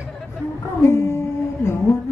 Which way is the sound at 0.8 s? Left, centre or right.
Left.